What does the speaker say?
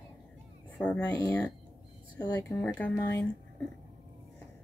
For my aunt, so I can work on mine.